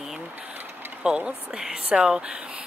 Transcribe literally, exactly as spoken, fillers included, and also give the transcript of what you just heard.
Holes. So.